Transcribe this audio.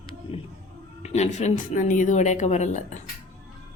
ನೋಡಿ ಫ್ರೆಂಡ್ಸ್, ನನಗೆ ಇದು ಹೊಡ್ಯೋಕೆ ಬರಲ್ಲ.